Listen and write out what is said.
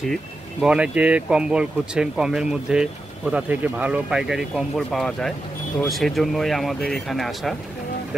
বা অনেকে কম্বল খুঁজছেন কমের মধ্যে, কোথা থেকে ভালো পাইকারি কম্বল পাওয়া যায়, তো সেই জন্যই আমাদের এখানে আসা।